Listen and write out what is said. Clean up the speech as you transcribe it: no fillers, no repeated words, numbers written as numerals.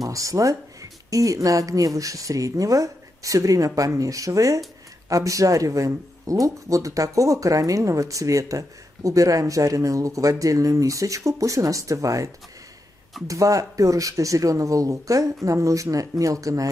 Масло и на огне выше среднего, все время помешивая, обжариваем лук вот до такого карамельного цвета. Убираем жареный лук в отдельную мисочку, пусть он остывает. 2 перышка зеленого лука нам нужно мелко